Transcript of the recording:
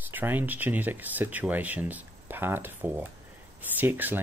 Strange Genetic Situations, Part 4. Sex-linked.